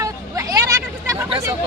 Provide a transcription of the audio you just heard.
এর আগের কিস্তি একবার করেছি।